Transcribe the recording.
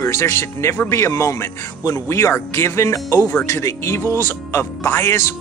There should never be a moment when we are given over to the evils of bias.